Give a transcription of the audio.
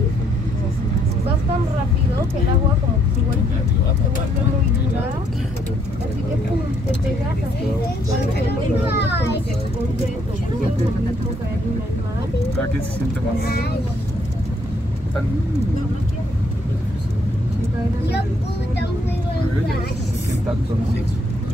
Vas tan rápido que el agua como que se vuelve muy dura. Así que pum, te pegas así al suelo y sientes como que concreto. Por eso es lo mismo caer en el mar. Aquí se siente más. Tan Que caer en el suelo. Se siente alto, ¿no?